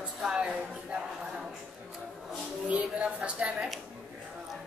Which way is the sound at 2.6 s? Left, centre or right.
Centre.